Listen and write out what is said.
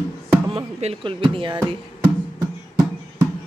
अम्मा बिल्कुल भी नहीं आ रही।